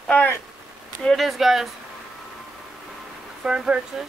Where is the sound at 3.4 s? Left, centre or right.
Centre.